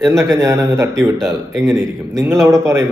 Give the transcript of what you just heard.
എന്നൊക്കെ ഞാൻ അങ്ങ് തട്ടിവിട്ടാൽ എങ്ങനെയിരിക്കും? നിങ്ങൾ അവിടെ പറയും.